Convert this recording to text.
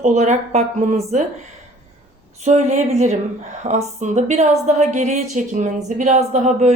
Olarak bakmanızı söyleyebilirim aslında. Biraz daha geriye çekilmenizi, biraz daha böyle.